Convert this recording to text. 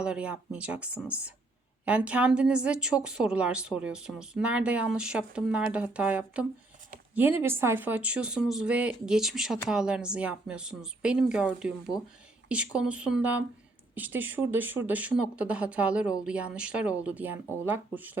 Yapmayacaksınız. Yani kendinize çok sorular soruyorsunuz. Nerede yanlış yaptım, nerede hata yaptım? Yeni bir sayfa açıyorsunuz ve geçmiş hatalarınızı yapmıyorsunuz. Benim gördüğüm bu. İş konusunda işte şurada, şurada, şu noktada hatalar oldu, yanlışlar oldu diyen Oğlak burçları.